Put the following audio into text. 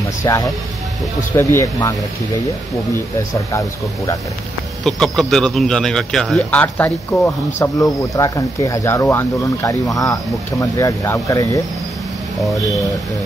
समस्या है, तो उस पर भी एक मांग रखी गई है, वो भी सरकार उसको पूरा करे। तो कब कब देहरादून जाने का क्या है? ये 8 तारीख को हम सब लोग उत्तराखंड के हजारों आंदोलनकारी वहाँ मुख्यमंत्री का घेराव करेंगे और।